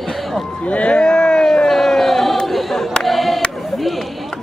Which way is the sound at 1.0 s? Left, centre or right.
Centre.